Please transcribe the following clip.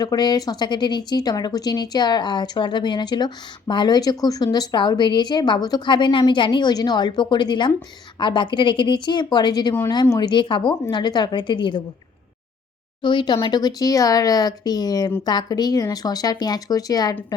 করে শসা কেটে নিচ্ছি, টমেটো কুচিয়ে নিচ্ছি, আর ছোলাটা ভেজানো ছিল, ভালো হয়েছে, খুব সুন্দর স্প্রাউট বেরিয়েছে। বাবু তো খাবে না আমি জানি, ওই জন্য অল্প করে দিলাম, আর বাকিটা রেখে দিয়েছি, পরে যদি মনে হয় মুড়ি দিয়ে খাবো, নাহলে তরকারিতে দিয়ে দেবো। তো ওই টমেটো কুচি আর কাকড়ি, শসা আর পেঁয়াজ কুচি আর।